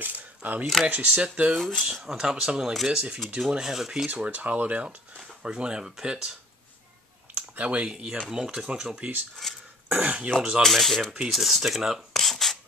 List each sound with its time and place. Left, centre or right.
0.0 s a sound: right
0.8 s speech: right
1.6 s speech: centre
2.1 s speech: centre
4.1 s speech: right; by 6.3 s centre
7.3 s speech: right; by 9.0 s centre
9.4 s a sound: centre
10.0 s speech: right
10.6 s speech: centre
11.9 s rub: centre